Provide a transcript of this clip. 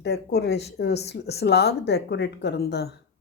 Salad decorate کرن دا۔